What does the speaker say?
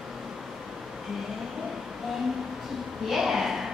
A N T. Yeah.